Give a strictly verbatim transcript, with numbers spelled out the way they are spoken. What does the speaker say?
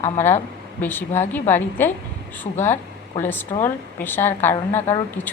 আমরা বেশিরভাগই বাড়িতে sugar, cholesterol, pressure কারোর না কারোর কিছু।